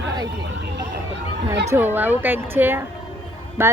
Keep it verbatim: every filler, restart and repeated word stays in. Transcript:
હા, જો આવું કંઈક છે.